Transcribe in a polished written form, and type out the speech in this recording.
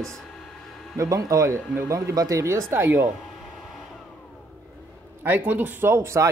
Meu banco, olha, meu banco de baterias tá aí, ó. Aí quando o sol sai,